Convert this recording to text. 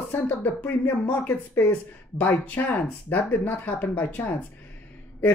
Of the premium market space by chance. That did not happen by chance. It